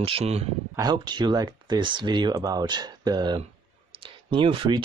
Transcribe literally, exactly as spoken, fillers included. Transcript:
I hope you liked this video about the new three.